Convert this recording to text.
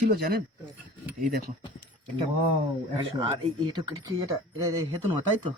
ছিল জানেন? এই দেখো একটা। আর এটা কি, এটা হেতু নয় তাই তো?